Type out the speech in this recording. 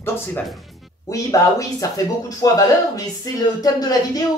Dans ses valeurs. Oui, bah oui, ça fait beaucoup de fois valeur, mais c'est le thème de la vidéo.